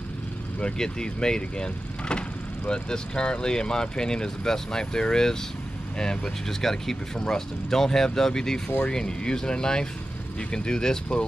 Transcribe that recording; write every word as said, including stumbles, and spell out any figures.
I'm gonna get these made again. But this currently, in my opinion, is the best knife there is. And but you just gotta keep it from rusting. Don't have W D forty and you're using a knife, you can do this, put a